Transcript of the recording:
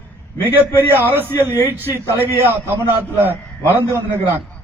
மிகப்பெரிய அரசியல் எழுச்சி தலைவியா தமிழ்நாட்டுல வளர்ந்து வந்திருக்கிறாங்க.